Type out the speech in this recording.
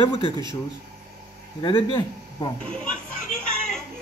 Voyez-vous quelque chose? Regardez bien. Bon.